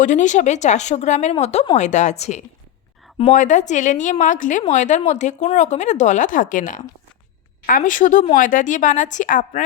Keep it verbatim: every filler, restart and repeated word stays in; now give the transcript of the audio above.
ওজন হিসাবে চারশো গ্রামের মতো ময়দা আছে। ময়দা চেলে নিয়ে মাখলে ময়দার মধ্যে কোনো রকমের দলা থাকে না। আমি শুধু ময়দা দিয়ে বানাচ্ছি, আপনারা।